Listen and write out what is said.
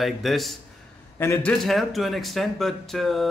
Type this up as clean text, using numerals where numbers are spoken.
Like this, and it did help to an extent, but